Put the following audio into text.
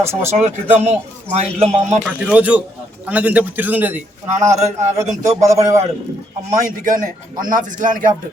సంవత్సరాల క్రితము మా ఇంట్లో మా అమ్మ ప్రతిరోజు అన్నం తింటప్పుడు తిరుగుతుండేది. నాన్న ఆరోగ్యంతో బాధపడేవాడు. అమ్మ ఇంటికానే, అన్న ఫిజికల్ హ్యాండిక్యాప్డ్.